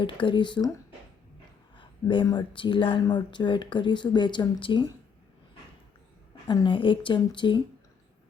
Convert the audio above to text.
Add કરીશું. 2 મરચી લાલ મરચું એડ કરીશું, 2 ચમચી, અને 1 ચમચી.